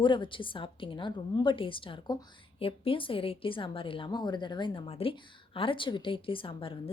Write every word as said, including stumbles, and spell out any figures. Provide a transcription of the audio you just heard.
ஊற வச்சு சாப்பிட்டிங்கன்னா ரொம்ப டேஸ்ட்டாக இருக்கும். எப்பயும் செய்கிற இட்லி சாம்பார் இல்லாமல் ஒரு தடவை இந்த மாதிரி அரைச்சி விட்ட இட்லி சாம்பார் வந்து.